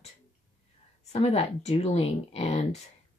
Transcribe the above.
Some of that doodling and